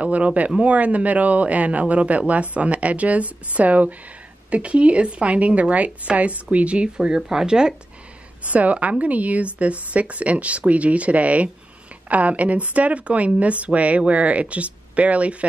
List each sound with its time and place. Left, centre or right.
0.0 s a man's voice: right
8.5 s a man's voice: right